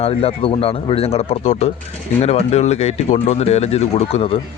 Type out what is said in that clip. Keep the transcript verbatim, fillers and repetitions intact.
ആളില്ലാത്തത് കൊണ്ടാണ് വിഴിഞ്ഞം കടപ്പുറത്തോട്ട് ഇങ്ങനെ വണ്ടികളിൽ കയറ്റി കൊണ്ടുവന്ന് ലേലം ചെയ്ത് കൊടുക്കുന്നത്.